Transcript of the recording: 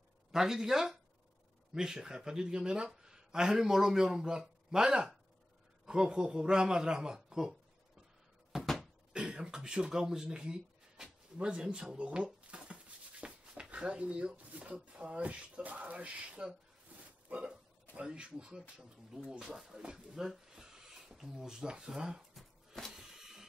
Паги дига? Меше, хай, паги дига мерам. Ай ҳамин моло меорам, брат. Майла? Хуб, хуб, хуб, раҳмат, раҳмат. Хуб. Ҳам бисёр гав мезане ки баъзе ҳамин савдогро. Ха, ин ё дута, панҷта, ҳашта. Мана аиш бошад, чандта, 12 та аиш монда. 12 та.